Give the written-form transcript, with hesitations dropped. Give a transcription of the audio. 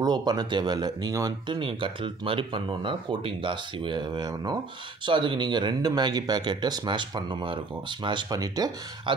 பண்ண தேவையில்லை. நீங்கள் வந்துட்டு நீங்கள் கட்லெட் மாதிரி பண்ணோன்னா கோட்டிங் ஜாஸ்தி வேணும். ஸோ அதுக்கு நீங்கள் 2 மேகி பேக்கெட்டை ஸ்மாஷ் பண்ண மாதிரி இருக்கும். ஸ்மாஷ் பண்ணிவிட்டு.